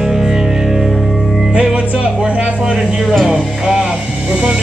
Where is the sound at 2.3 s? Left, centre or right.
Right.